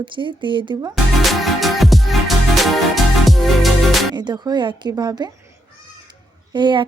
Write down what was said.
দিয়ে দিব। এই দেখো একইভাবে এই।